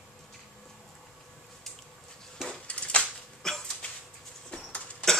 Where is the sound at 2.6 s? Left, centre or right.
Left.